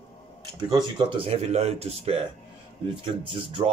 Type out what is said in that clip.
Because you've got this heavy load to spare, you can just